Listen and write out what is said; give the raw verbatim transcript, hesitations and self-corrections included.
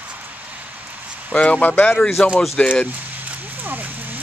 Well, my battery's almost dead. You got it,